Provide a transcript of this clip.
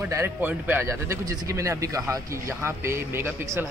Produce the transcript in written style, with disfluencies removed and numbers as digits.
Direct point पे आ जाते हैं। देखो जैसे कि मैंने अभी कहा कि यहाँ पे मेगापिक्सल।